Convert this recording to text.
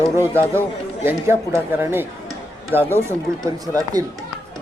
गौरव जाधव यांच्या पुढाकाराने जाधव संकुल परिसरातील.